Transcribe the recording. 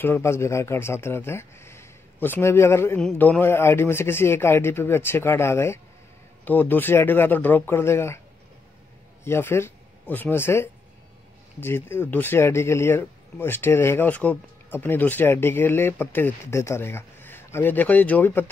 के पास बेकार कार्ड्स आते रहते हैं। उसमें भी अगर इन दोनों आईडी में से किसी एक आईडी पे भी अच्छे कार्ड आ गए तो दूसरी आईडी को या तो ड्रॉप कर देगा या फिर उसमें से दूसरी आईडी के लिए स्टे रहेगा, उसको अपनी दूसरी आईडी के लिए पत्ते देता रहेगा। अब ये देखो, ये जो भी पत्ते।